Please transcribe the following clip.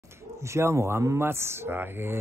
Diciamo, ammazza che.